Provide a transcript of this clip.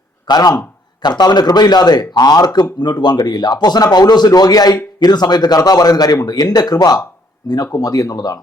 കാരണം കർത്താവിന്റെ കൃപയില്ലാതെ ആർക്കും മുന്നോട്ട് പോകാൻ കഴിയില്ല. അപ്പോസ്തലനായ പൗലോസ് രോഗിയായി ഇരുന്ന സമയത്ത് കർത്താവ് പറയുന്ന കാര്യമുണ്ട്, എന്റെ കൃപ നിനക്ക് മതി എന്നുള്ളതാണ്.